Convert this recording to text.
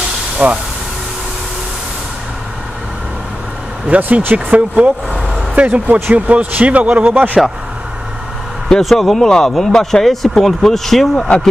Ó. Já senti que foi um pouco, fez um pontinho positivo, agora eu vou baixar. Pessoal, vamos lá, vamos baixar esse ponto positivo. Aqui.